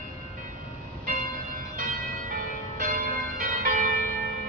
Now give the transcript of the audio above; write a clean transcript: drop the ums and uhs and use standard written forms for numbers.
(no speech)